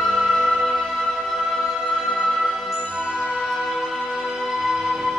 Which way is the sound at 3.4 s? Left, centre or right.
Centre.